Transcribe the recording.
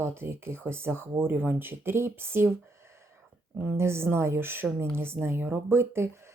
Якихось захворювань чи тріпсів. Не знаю, що мені з нею робити.